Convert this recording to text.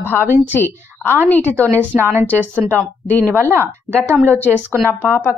భావించి ఆ నీటితోనే స్నానం చేస్తుంటాం. దీనివల్ల గతంలో చేసుకున్న పాప